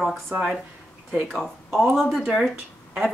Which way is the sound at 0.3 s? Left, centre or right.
Right.